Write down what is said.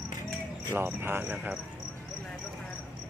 หล่อพระนะครับ